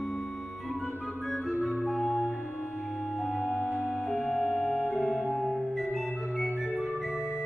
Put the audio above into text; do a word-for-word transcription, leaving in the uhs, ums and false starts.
(no speech)